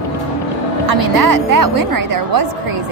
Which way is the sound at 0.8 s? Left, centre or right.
Right.